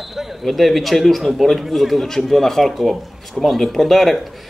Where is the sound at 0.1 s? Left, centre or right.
Centre.